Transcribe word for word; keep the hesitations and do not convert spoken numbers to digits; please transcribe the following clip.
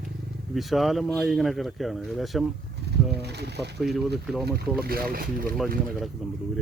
വിശാലമായി ഇങ്ങനെ കിടക്കുകയാണ്. ഏകദേശം ആ, ഒരു പത്ത് ഇരുപത് കിലോമീറ്ററോളം വ്യാപിച്ച് ഈ വെള്ളം ഇങ്ങനെ കിടക്കുന്നുണ്ട് ദൂരെ.